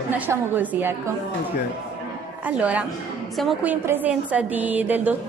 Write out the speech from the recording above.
Nasciamo così, ecco. Ok. Allora, siamo qui in presenza del